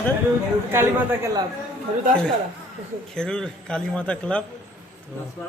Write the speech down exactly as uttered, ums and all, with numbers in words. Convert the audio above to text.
Kalimata club, খেরুর Kalimata club. তো।